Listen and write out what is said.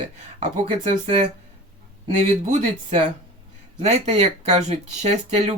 А поки це все не відбудеться, знаєте, як кажуть, щастя.